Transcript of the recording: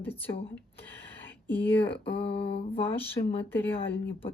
цього. І ваші матеріальні